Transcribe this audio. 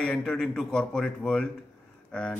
Entered into corporate world and